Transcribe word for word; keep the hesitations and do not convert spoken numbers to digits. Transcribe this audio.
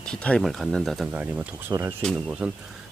티타임을 갖는다든가 아니면 독서를 할 수 있는 곳은.